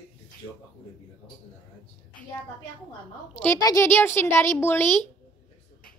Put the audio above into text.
The job aku udah bilang kamu tenang aja. Iya, tapi aku nggak mau keluar. Kita jadi harus hindari bully.